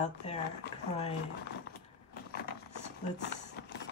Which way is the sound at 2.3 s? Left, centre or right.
Left.